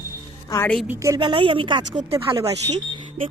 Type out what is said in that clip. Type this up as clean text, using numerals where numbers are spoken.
আর এই বিকেলবেলায় আমি কাজ করতে ভালোবাসি।